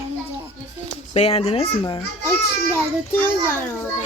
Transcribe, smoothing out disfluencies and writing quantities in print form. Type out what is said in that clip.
Beğendiniz mi? İçinde tuz var orada.